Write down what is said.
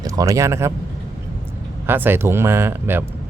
เดี๋ยวขออนุญาตนะครับ พระใส่ถุงมาแบบ